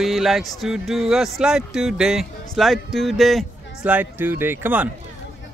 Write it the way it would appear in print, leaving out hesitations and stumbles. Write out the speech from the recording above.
He likes to do a slide today, slide today, slide today. Come on.